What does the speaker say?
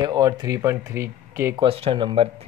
और 3.3 के question number.